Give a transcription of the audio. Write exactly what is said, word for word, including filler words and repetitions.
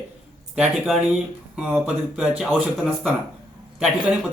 त्या ठिकाणी अ, पत्रिकाची आवश्यकता नसताना त्या ठिकाणी.